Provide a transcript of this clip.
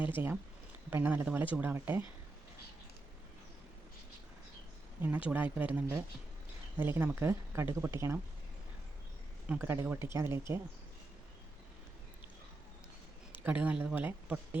ചെയ്യാം. അപ്പോൾ എണ്ണ നല്ലതുപോലെ ചൂടാവട്ടെ. എണ്ണ ചൂടായിട്ട് വരുന്നുണ്ട്. അതിലേക്ക് നമുക്ക് കടുക് പൊട്ടിക്കണം. നമുക്ക് കടുക് പൊട്ടിക്കാം. അതിലേക്ക് കടുക് നല്ലതുപോലെ പൊട്ടി.